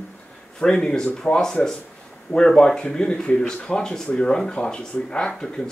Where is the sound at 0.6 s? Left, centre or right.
Centre.